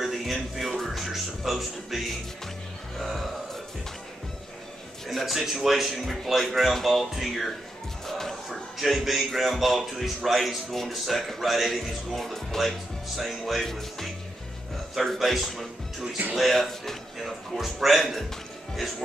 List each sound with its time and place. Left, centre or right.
0.0 s a man's voice: centre
5.0 s a man's voice: centre
8.1 s music: centre
8.7 s a man's voice: centre
15.1 s a man's voice: centre